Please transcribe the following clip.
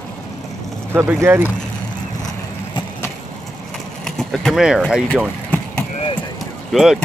What's up, Big Daddy? Mr. Mayor, how you doing? Good. Good.